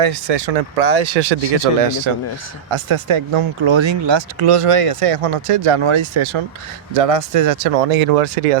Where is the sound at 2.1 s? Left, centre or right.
Right.